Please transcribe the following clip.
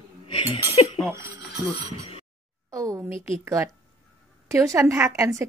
Ja, slut. Oh, mycket gott. Tusen tack.